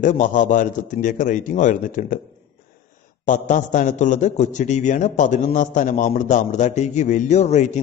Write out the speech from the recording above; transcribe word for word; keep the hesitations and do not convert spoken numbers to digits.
മഹാഭാരതത്തിന്റെയൊക്കെ rating ഉയർന്നിട്ടുണ്ട്. പത്താം സ്ഥാനത്തുള്ളത് കൊച്ചു ടി വിയാണ്. പതിനൊന്നാം സ്ഥാനം അമൃത. അമൃത ടി വിക്ക് വലിയൊരു റേറ്റിംഗ്.